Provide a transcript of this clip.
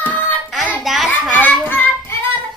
And that's how you.